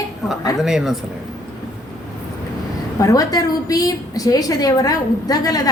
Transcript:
ಅದನ್ನೇ ಇನ್ನೊಂದ್ಸಲ ಹೇಳಿ. ಪರ್ವತರೂಪಿ ಶೇಷದೇವರ ಉದ್ದಗಲದ.